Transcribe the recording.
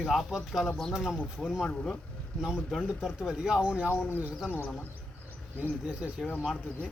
ಈಗ ಆಪತ್ಕಾಲ ಬಂದ್ರೆ ನಮಗೆ ಫೋನ್ ಮಾಡಿಬಿಡು, ನಮ್ಮ ದಂಡು ತರ್ತವಲ್ಲಿಗೆ ಅವನು ಯಾವನು ಮೀಸುತ್ತ ನೋಡಮ್ಮ. ನೀನು ದೇಶ ಸೇವೆ ಮಾಡ್ತಿದ್ದಿ.